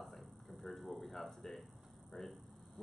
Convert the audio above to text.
Nothing compared to what we have today, right?